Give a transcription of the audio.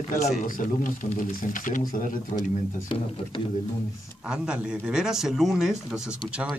¿Qué tal a los alumnos cuando les empecemos a dar retroalimentación a partir del lunes? Ándale, de veras el lunes los escuchaba.